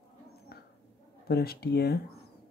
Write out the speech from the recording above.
पृष्ठीय।